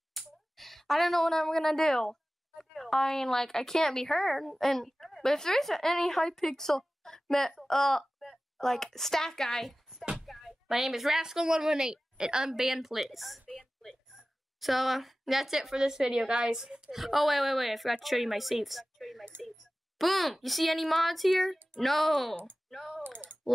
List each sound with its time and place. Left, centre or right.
0.2 s a sound: centre
0.6 s a woman's voice: centre
7.6 s a sound: centre
8.5 s a woman's voice: centre
10.2 s music: centre
10.8 s a woman's voice: centre
14.6 s a woman's voice: centre
16.9 s speech: centre
22.7 s typing: centre
23.0 s typing: right